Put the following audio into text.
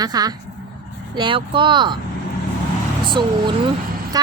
นะคะ แล้วก็ 0